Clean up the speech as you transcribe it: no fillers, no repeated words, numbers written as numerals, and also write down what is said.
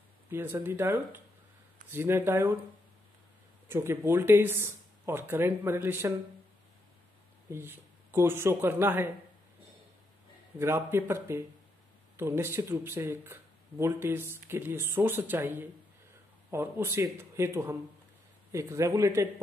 PN संधि diode, Zener diode, चूंकि voltage और करंट में रिलेशन को शो करना है ग्राफ पेपर पे, तो निश्चित रूप से एक वोल्टेज के लिए सोर्स चाहिए और उस हेतु हम एक रेगुलेटेड।